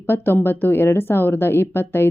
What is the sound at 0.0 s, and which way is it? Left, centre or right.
A woman's voice, left.